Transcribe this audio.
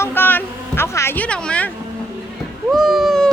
งก่อน เอาขายืดออกมา วู้